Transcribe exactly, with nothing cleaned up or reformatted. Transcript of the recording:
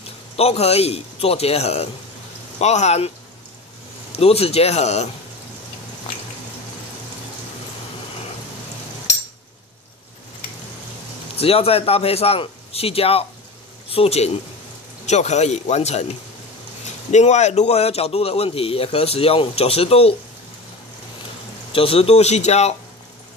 都可以做结合，包含如此结合。只要再搭配上矽胶、束紧，就可以完成。另外，如果有角度的问题，也可使用九十度、九十度矽胶。